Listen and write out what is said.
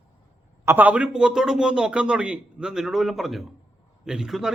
അപ്പം അവർ മുഖത്തോട് മുഖം നോക്കാൻ തുടങ്ങി. ഇന്ന് നിന്നോട് വല്ലതും പറഞ്ഞോ? എനിക്കൊന്നും.